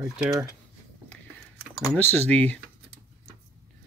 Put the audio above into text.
Right there. And this is the